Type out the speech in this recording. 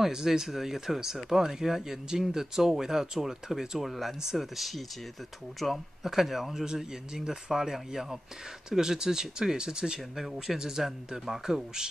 也是这一次的一个特色，包括你可以看眼睛的周围，它有特别做了蓝色的细节的涂装，那看起来好像就是眼睛在发亮一样哦。这个也是之前那个无限之战的马克50。